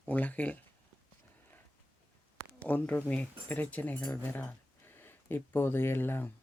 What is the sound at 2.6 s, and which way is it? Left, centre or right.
Speech, centre.